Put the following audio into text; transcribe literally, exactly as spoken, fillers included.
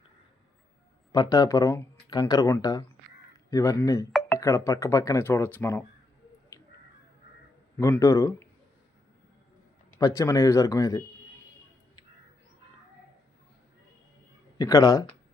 పట్టాపురం, కంకరగుంట ఇవన్నీ ఇక్కడ పక్క పక్కనే చూడవచ్చు మనం. గుంటూరు పశ్చిమ నియోజకవర్గం ఇది. ఇక్కడ.